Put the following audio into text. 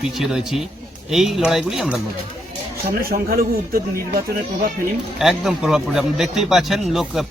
পিছিয়ে রয়েছি, এই লড়াইগুলি আমরা লড়ব। সামনে সংখ্যালঘু উদ্যোগ নির্বাচনের প্রভাব ফেলিম? একদম প্রভাব পড়বে। আপনি দেখতেই পাচ্ছেন লোক।